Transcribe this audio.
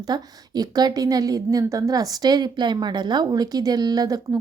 ಅಂತ ಇಕ್ಕಟ್ಟಿನಲ್ಲಿ ಇದ್ನಂತಂದ್ರೆ ಅಷ್ಟೇ ರಿಪ್ಲೈ ಮಾಡಲ್ಲ, ಉಳ್ಕಿದೆಲ್ಲದಕ್ಕೂ.